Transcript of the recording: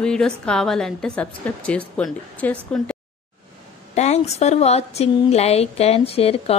Videos కావాలంటే subscribe చేసుకోండి. చేసుకుంటే thanks for watching. Like and share.